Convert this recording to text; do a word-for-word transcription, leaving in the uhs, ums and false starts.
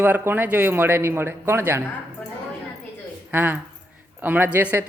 વાર કોણે જોયું મળે નહીં મળે, કોણ જાણે? હા, હમણાં જે છે.